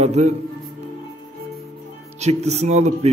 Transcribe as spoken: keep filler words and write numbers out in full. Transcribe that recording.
Adı çıktısını alıp